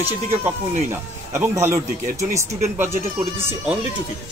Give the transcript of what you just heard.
বেশির দিকে কখনোই না, এবং ভালোর দিকে। এর জন্য স্টুডেন্ট বাজেটে করে দিচ্ছি অনলি 250।